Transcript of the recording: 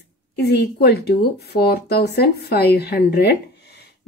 Is equal to 4500.